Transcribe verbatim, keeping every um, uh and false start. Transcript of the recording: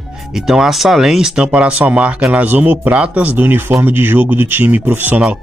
Então a Salem estampará sua marca nas omoplatas do uniforme de jogo do time profissional.